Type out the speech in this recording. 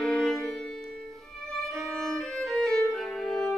(no speech)